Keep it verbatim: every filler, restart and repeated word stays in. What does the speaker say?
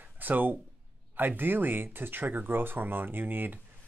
So ideally, to trigger growth hormone, you need